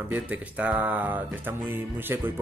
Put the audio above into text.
Ambiente que está muy, muy seco y